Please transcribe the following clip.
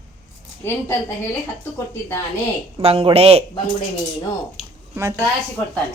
8 ಅಂತ ಹೇಳಿ 10 ಕೊಟ್ಟಿದ್ದಾನೆ. ಬಂಗುಡೆ. ಬಂಗುಡೆ ಮೀನು. ಮತ್ತೆ? ರಾಶಿ ಕೊಡ್ತಾನೆ.